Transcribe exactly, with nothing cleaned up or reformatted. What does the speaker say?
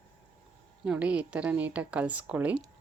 ನೋಡಿ, ಈ ಥರ ನೀಟಾಗಿ ಕಲಿಸ್ಕೊಳ್ಳಿ.